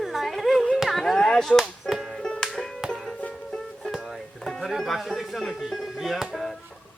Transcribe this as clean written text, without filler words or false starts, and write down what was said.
হ্যাঁ, শো। রেফারির বাসি দেখছো নাকি রিয়া?